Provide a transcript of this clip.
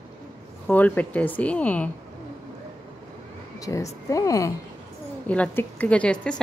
Whole పెట్టేసి చేస్తే ఇలా థిక్గా చేస్తే.